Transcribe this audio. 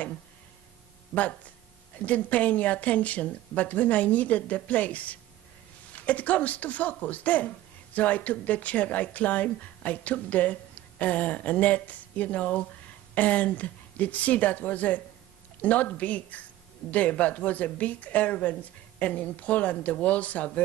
But I didn't pay any attention. But when I needed the place, it comes to focus there. So I took the chair, I climbed, I took the net, you know, and did see that was a not big there, but was a big errand. And in Poland, the walls are very